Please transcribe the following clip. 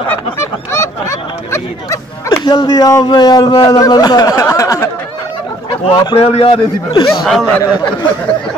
جلدی آؤ میں یار، میں نہ مردا۔ او اپݨے والی آ رہی تھی۔